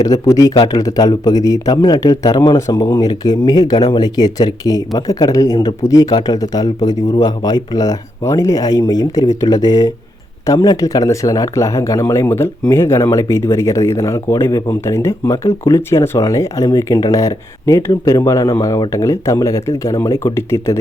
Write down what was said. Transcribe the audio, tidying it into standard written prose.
புதிய காற்றழுத்த தாழ்வு பகுதி. தமிழ்நாட்டில் தரமான சம்பவம் இருக்கு. மிக கனமழைக்கு எச்சரிக்கை. வங்கக்கடலில் இன்று புதிய காற்றழுத்த தாழ்வு பகுதி உருவாக வாய்ப்புள்ளதாக வானிலை ஆய்வு மையம் தெரிவித்துள்ளது. தமிழ்நாட்டில் கடந்த சில நாட்களாக கனமழை முதல் மிக கனமழை பெய்து வருகிறது. இதனால் கோடை வெப்பம் தணிந்து மக்கள் குளிர்ச்சியான சூழலை அனுபவிக்கின்றனர். நேற்றும் பெரும்பாலான மாவட்டங்களில் தமிழகத்தில் கனமழை கொட்டி தீர்த்தது.